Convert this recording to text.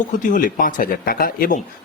ক্ষতি হলে 5,000 টাকা এবং